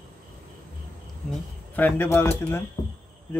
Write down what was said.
ഇനി ഫ്രണ്ട് ഭാഗത്ത് നിന്ന്.